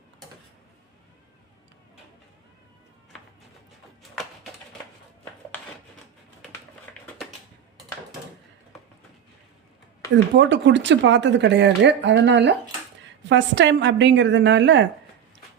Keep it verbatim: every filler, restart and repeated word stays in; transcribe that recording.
இது போட்டு குடித்து பார்த்தது கிடையாது. அதனால் ஃபஸ்ட் டைம் அப்படிங்கிறதுனால.